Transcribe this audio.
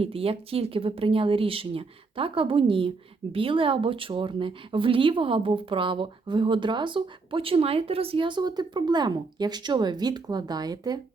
Як тільки ви прийняли рішення, так або ні, біле або чорне, вліво або вправо, ви одразу починаєте розв'язувати проблему. Якщо ви відкладаєте,